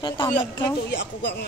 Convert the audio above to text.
Tamad ka. Tuya ako ga.